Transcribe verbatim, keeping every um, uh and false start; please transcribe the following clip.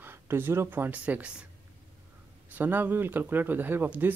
to zero point six. So now we will calculate with the help of this.